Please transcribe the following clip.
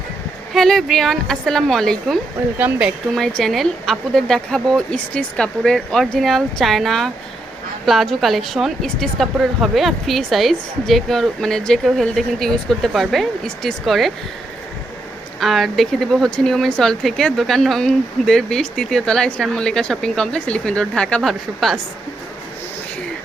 Hello everyone, আসসালামু আলাইকুম, welcome back to my channel. আপুদের দেখাবো স্টিচ কাপড়ের original China palazzo collection. Stitch কাপড়ের হবে আর ফ্রি সাইজ, যে কেউ মানে যে কেউ হেলথে কিন্তু ইউজ করতে পারবে স্টিচ করে। আর দেখে দেবো হচ্ছে নিয়মের সল থেকে, দোকান নং 1.5 20, তৃতীয় তলা, Eastern Mallika shopping complex, Elephant Road, Dhaka 1205।